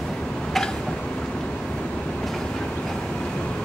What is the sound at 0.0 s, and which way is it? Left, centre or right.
Tick-tock, centre.